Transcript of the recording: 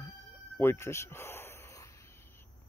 Waitress.